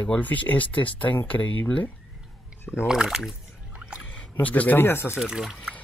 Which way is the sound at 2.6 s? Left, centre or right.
Left.